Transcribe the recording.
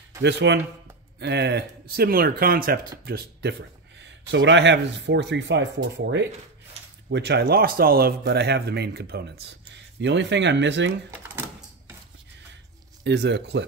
This one, similar concept, just different. So what I have is 435448, which I lost all of, but I have the main components. The only thing I'm missing is a clip.